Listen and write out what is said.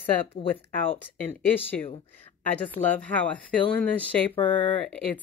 Up without an issue. I just love how I feel in this shaper.